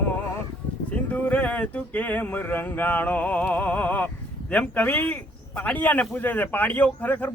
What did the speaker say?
સિંદૂરે તું કેમ રંગાણો? જેમ કવિ પાડિયાને પૂછે છે, પાડિયો ખરેખર.